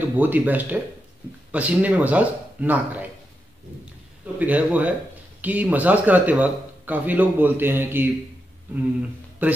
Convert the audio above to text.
तो बहुत ही बेस्ट है, पसीने में मसाज ना कराएं। टॉपिक है वो है कि मसाज कराते वक्त काफ़ी लोग बोलते हैं कि।